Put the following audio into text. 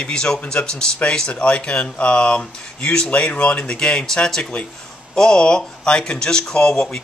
Maybe opens up some space that I can use later on in the game tactically. Or I can just call what we